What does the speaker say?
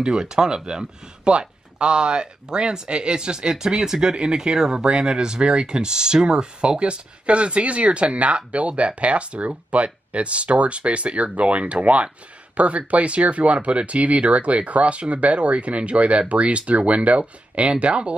Do a ton of them, but brands, it's just, to me, it's a good indicator of a brand that is very consumer focused, because it's easier to not build that pass through, but it's storage space that you're going to want. Perfect place here if you want to put a TV directly across from the bed, or you can enjoy that breeze through window. And down below